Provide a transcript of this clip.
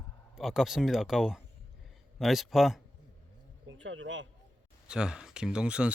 아깝습니다. 아까워. Nice 파. 공 쳐주라. 자, 김동선.